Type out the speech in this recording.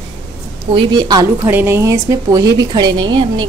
कोई भी आलू खड़े नहीं है इसमें, पोहे भी खड़े नहीं है। हमने।